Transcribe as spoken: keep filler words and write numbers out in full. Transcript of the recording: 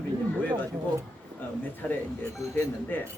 이제 모여가지고 어, 몇 차례 이제 그 됐는데.